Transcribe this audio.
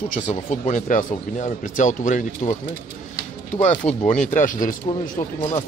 Случва се във футбола, не трябва да се обвиняваме, през цялото време диктувахме. Това е футбол, ние трябваше да рискуваме, защото на нас